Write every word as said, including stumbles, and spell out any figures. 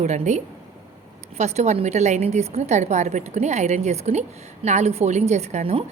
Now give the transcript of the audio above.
చూడండి. First one metre lining తీసుకుని తడిపి ఆరబెట్టుకుని ఐరన్ చేసుకుని నాలుగు ఫోల్డింగ్ చేసుకాను.